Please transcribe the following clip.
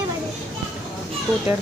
2:30.